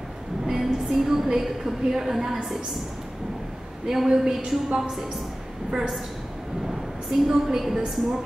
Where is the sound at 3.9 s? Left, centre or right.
Centre.